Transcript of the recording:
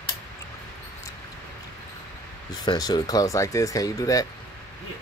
You finna shoot it close like this? Can you do that? Yeah.